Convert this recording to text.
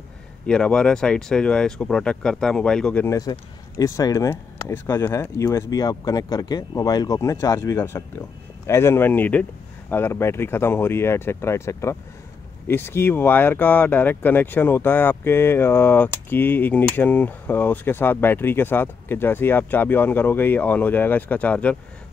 ये रबर है साइड से जो है इसको प्रोटेक्ट करता है मोबाइल को गिरने से। इस साइड में इसका जो है USB आप कनेक्ट करके मोबाइल को अपने चार्ज भी कर सकते हो as and when needed, अगर बैटरी ख़त्म हो रही है एटसेट्रा एटसेट्रा। इसकी वायर का डायरेक्ट कनेक्शन होता है आपके की इग्निशन उसके साथ, बैटरी के साथ, कि जैसे ही आप चाबी ऑन करोगे ये ऑन हो जाएगा इसका चार्जर।